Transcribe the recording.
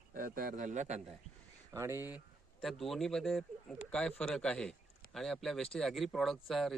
तयार झालेला कांदा आहे आणि त्या दोन्हीमध्ये काय फरक आहे आणि आपल्या वेस्टेज ॲग्री प्रॉडक्टचा.